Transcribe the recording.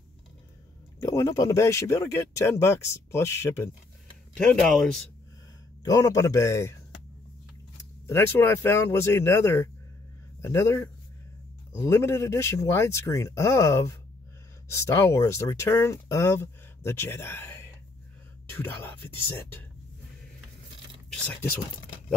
Going up on the bay, should be able to get 10 bucks plus shipping. $10 going up on the bay. The next one I found was another limited edition widescreen of Star Wars: The Return of the Jedi. $2.50. Just like this one.